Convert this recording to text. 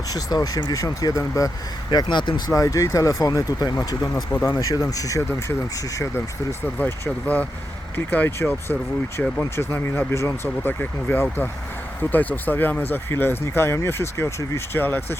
381B, jak na tym slajdzie, i telefony tutaj macie do nas podane 737 737 422. Klikajcie, obserwujcie, bądźcie z nami na bieżąco, bo tak jak mówię, auta tutaj co wstawiamy za chwilę znikają. Nie wszystkie oczywiście, ale jak chcecie